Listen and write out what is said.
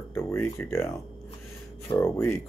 A week ago. For a week.